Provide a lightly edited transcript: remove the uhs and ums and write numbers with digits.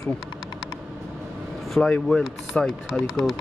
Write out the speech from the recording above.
Fly weld site, adică